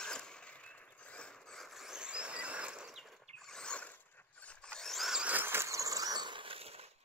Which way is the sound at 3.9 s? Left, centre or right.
Left.